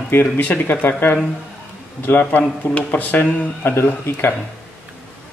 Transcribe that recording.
Hampir bisa dikatakan 80% adalah ikan.